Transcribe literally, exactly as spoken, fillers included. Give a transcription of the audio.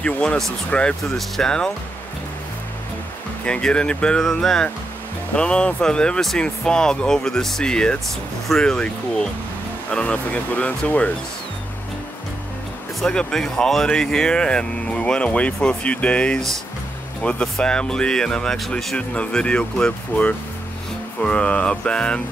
You want to subscribe to this channel? Can't get any better than that. I don't know if I've ever seen fog over the sea. It's really cool. I don't know if I can put it into words. It's like a big holiday here, and we went away for a few days with the family, and I'm actually shooting a video clip for for a, a band.